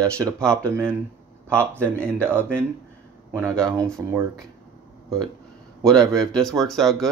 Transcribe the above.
I should have popped them in the oven when I got home from work. But whatever, if this works out good.